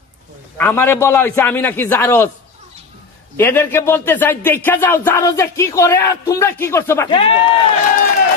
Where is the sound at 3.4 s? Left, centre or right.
Centre.